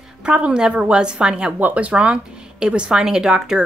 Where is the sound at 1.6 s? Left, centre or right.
Right.